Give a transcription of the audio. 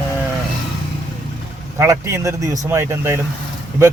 Collect ചെയ്യുന്നൊരു ദിവസമായിട്ട് എന്തായാലും.